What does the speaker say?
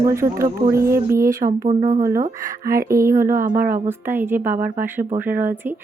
মঙ্গলসূত্র পরিয়ে বিয়ে সম্পূর্ণ হলো। আর এই হলো আমার অবস্থা, এই যে বাবার পাশে বসে রয়েছি।